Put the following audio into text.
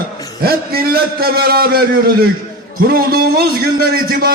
Hep milletle beraber yürüdük. Kurulduğumuz günden itibaren.